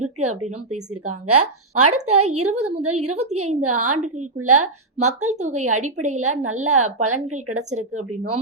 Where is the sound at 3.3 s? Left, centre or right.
Right.